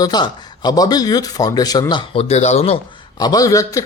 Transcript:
તથા અબાબિલ યુથ ફાઉન્ડેશનના હોદ્દેદારોનો આભાર વ્યક્ત.